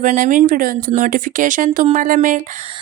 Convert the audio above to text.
नवीन व्हिडिओंचं notification तुम्हाला मिळेल.